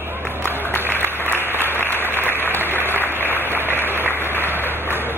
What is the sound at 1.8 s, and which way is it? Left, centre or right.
Applause, left.